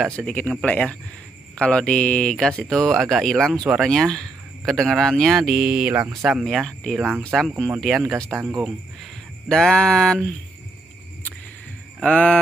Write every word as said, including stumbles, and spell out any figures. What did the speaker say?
Sedikit ngeplek ya. Kalau di gas itu agak hilang suaranya, kedengarannya di langsam ya, di langsam kemudian gas tanggung. Dan eh,